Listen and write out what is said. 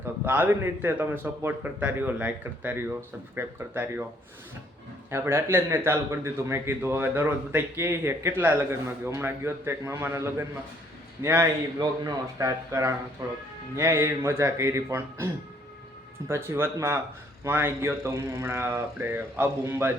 તો આવી રીતે તમે સપોર્ટ કરતા રહ્યો, લાઈક કરતા રહ્યો, સબસ્ક્રાઈબ કરતા રહ્યો. આપણે એટલે જ મેં ચાલુ કરી દીધું. મેં કીધું હવે દરરોજ બધા કહે છે કેટલા લગ્નમાં ગયો. હમણાં ગયો તો એક મામાના લગ્નમાં, ત્યાં એ બ્લોગનો સ્ટાર્ટ કરાણો થોડોક, ત્યાં એવી મજા કરી. પણ પછી વચમાં વાં ગયો તો હું હમણાં આપણે આબુ અંબાજી.